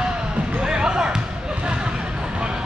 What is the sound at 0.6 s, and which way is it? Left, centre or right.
Basketball bounce, centre.